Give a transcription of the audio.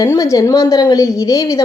ஜன்ம ஜன்மாந்தரங்களில் இதே விதம்.